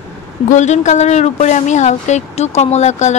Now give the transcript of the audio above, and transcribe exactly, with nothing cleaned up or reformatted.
Golden কালারের উপরে আমি হালকা একটু কমলা কালার।